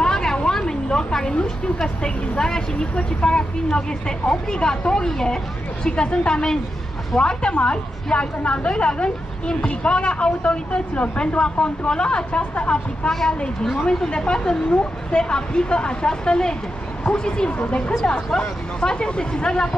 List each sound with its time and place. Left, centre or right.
0.0 s a sound: centre
2.0 s speech: centre
13.1 s speech: centre
14.1 s speech: left